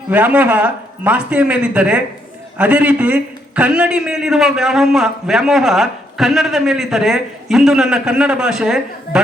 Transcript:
ವ್ಯಾಮೋಹ ಮಾಸ್ತಿಯ ಮೇಲಿದ್ದರೆ, ಅದೇ ರೀತಿ ಕನ್ನಡಿ ಮೇಲಿರುವ ವ್ಯಾಮೋಹ ಕನ್ನಡದ ಮೇಲಿದ್ದರೆ, ಇಂದು ನನ್ನ ಕನ್ನಡ ಭಾಷೆ.